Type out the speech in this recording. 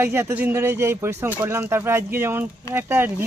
এতদিন ধরে যে এই পরিশ্রম করলাম, তারপর আজকে যেমন একটা।